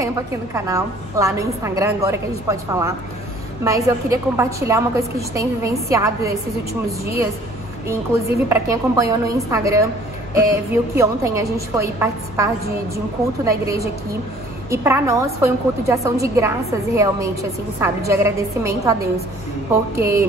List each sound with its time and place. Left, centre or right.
0.0 s a woman's voice: centre
8.5 s a woman's voice: centre
13.5 s a woman's voice: centre